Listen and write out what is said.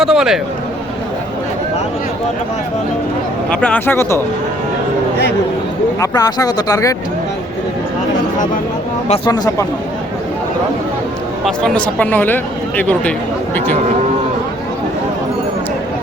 কত বলে? আপনার আশা কত? আপনার আশা কত? টার্গেট? 55 56। 55 56 হলে এই গরুটি বিক্রি হবে।